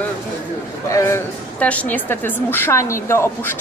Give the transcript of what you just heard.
Też niestety zmuszani do opuszczenia.